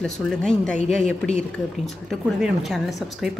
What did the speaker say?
சொல்லுங்கள் இந்த ஐடியா எப்படி இருக்குது அப்படின்னு சொல்லிட்டு. கூடவே நம்ம சேனலை சப்ஸ்கிரைப்.